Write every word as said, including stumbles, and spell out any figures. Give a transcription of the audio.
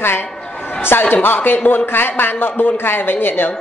ខែ សៅចំអកគេបួនខែ បានមកបួនខែវិញញាតិញោម។